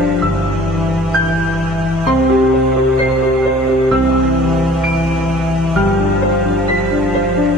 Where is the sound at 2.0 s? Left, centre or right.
Centre.